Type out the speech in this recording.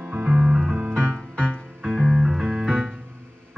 (no speech)